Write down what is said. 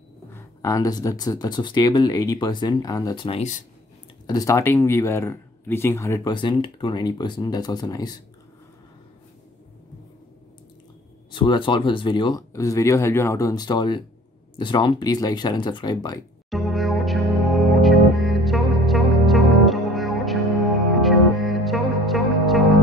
And that's a stable 80%, and that's nice. At the starting we were reaching 100% to 90%. That's also nice. So that's all for this video. If this video helped you on how to install this ROM, please like, share and subscribe. Bye. Tell me what you want, what you need. Tell me, tell me, tell me, tell me what you want, what you need. Tell me, tell me, tell me.